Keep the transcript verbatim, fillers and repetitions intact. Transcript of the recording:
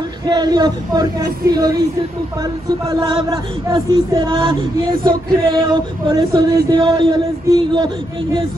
Evangelio, porque así lo dice tu, su palabra, y así será, y eso creo. Por eso desde hoy yo les digo, en Jesús.